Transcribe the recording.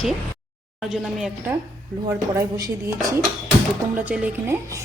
তার জন্য আমি একটা লোহার কড়াই বসিয়ে দিয়েছি। তো তোমরা চাইলে এখানে